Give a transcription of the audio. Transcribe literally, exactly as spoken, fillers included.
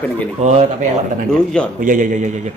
Ning kene. Oh, tapi elok tenan. Lho iya. Oh iya iya iya iya iya.